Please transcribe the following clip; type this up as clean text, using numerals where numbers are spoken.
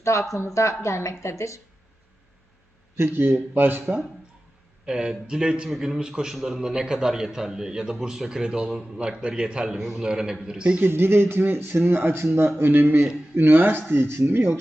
Da aklımıza gelmektedir. Peki başka? Dil eğitimi günümüz koşullarında ne kadar yeterli ya da burs ve kredi olanakları yeterli mi? Bunu öğrenebiliriz. Peki dil eğitimi senin açından önemi üniversite için mi yoksa